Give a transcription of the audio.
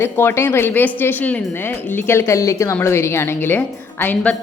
Kottayam railway സ്റ്റേഷനിൽ നിന്ന് ഇല്ലിക്കൽ കല്ലിലേക്ക് നമ്മൾ വരികയാണെങ്കിൽ.